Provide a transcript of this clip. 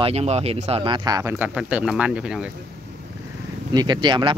ยังบ่เห็นสอดมา ถ่าเพิ่นก่อน เพิ่นเติมน้ำมันอยู่พี่น้องเอ้ย นี่ก็เจ๊อำลา